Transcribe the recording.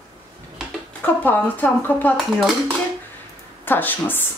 Kapağını tam kapatmayalım ki taşmasın.